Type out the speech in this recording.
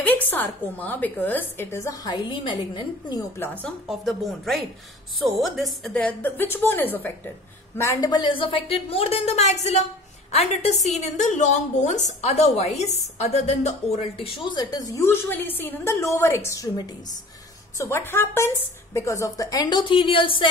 Ewing sarcoma, because it is a highly malignant neoplasm of the bone, right? So which bone is affected? Mandible is affected more than the maxilla, and it is seen in the long bones. Otherwise, other than the oral tissues, it is usually seen in the lower extremities. So what happens? Because of the endothelial